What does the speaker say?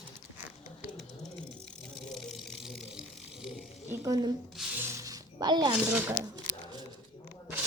이거는 빨래 안 들어가요.